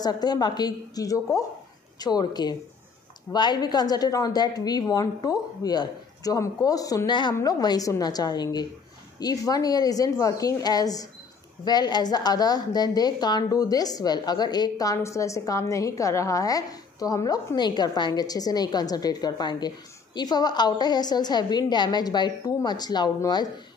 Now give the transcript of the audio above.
सकते हैं बाकी चीज़ों को छोड़ के। While we concentrate on that we want to hear, जो हमको सुनना है हम लोग वही सुनना चाहेंगे। If one ear isn't working as well as the other, then they can't do this well. अगर एक कान उस तरह से काम नहीं कर रहा है तो हम लोग नहीं कर पाएंगे, अच्छे से नहीं कंसंट्रेट कर पाएंगे। If our outer hair cells have been damaged by too much loud noise.